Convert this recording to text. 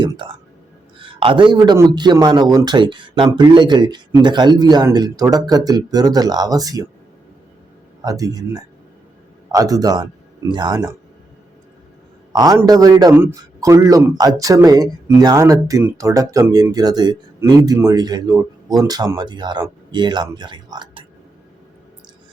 தான். அதைவிட முக்கியமான ஒன்றை நம் பிள்ளைகள் இந்த கல்வியாண்டில் தொடக்கத்தில் பெறுதல் அவசியம். அது என்ன? அதுதான் ஞானம். ஆண்டவரிடம் கொள்ளும் அச்சமே ஞானத்தின் தொடக்கம் என்கிறது நீதிமொழிகள் நூல் 1ஆம் அதிகாரம் 7ஆம் இறைவார்த்தை.